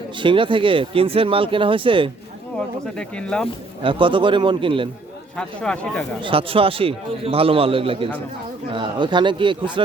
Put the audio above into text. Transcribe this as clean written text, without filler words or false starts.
সিংড়া থেকে কিনছেন, মাল কেনা হয়েছে? অল্প সেটা কিনলাম। কত করে মন কিনলেন? 780 টাকা। 780। ভালো মাল এগুলা কিনছেন। ওইখানে কি খুচরা?